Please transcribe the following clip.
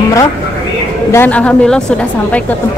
Umroh dan alhamdulillah sudah sampai ke tempat.